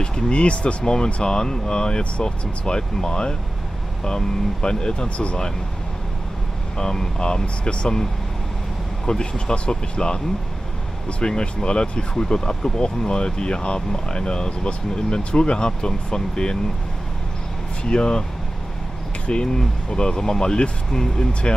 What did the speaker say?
Ich genieße das momentan, jetzt auch zum zweiten Mal, bei den Eltern zu sein. Abends. Gestern konnte ich in Stassfurt nicht laden. Deswegen habe ich dann relativ früh dort abgebrochen, weil die haben eine sowas wie eine Inventur gehabt und von den 4 Kränen oder sagen wir mal Liften intern.